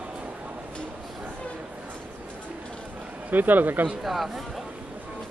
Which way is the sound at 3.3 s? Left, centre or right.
Right.